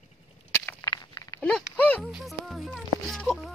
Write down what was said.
Hala, ha?